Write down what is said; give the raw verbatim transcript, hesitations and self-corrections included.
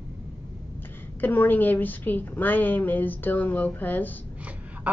Good morning, Avery's Creek. My name is Dylan Lopez.